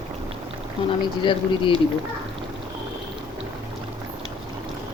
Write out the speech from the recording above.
এখন আমি জিরার গুঁড়ি দিয়ে দিব।